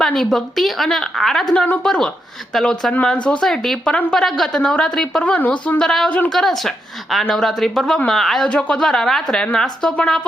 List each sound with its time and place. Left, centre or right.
0.0 s a woman's voice: centre
2.9 s a woman's voice: centre
6.6 s speech: centre
8.4 s a woman's voice: centre